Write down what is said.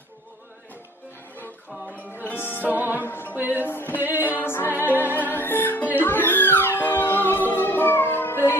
Will calm the storm with his hand. Did you know that?